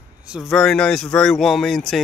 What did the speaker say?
It's a very nice, very well maintained.